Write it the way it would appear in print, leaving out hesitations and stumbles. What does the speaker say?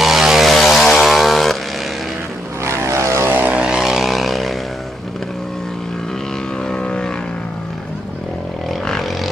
(no speech)